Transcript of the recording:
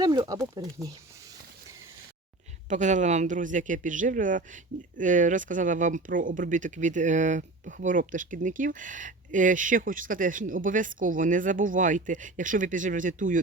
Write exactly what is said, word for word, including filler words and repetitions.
Землю або перегній. Показала вам, друзі, як я підживлювала, е, розказала вам про обробіток від е, хвороб та шкідників. Е, Ще хочу сказати, що обов'язково не забувайте, якщо ви підживлюєте тую.